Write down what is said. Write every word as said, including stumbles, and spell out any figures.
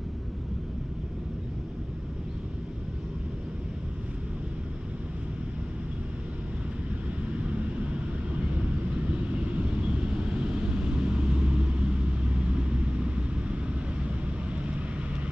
(no speech)